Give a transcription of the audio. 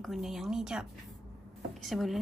Guna yang ni jap. Sebelum.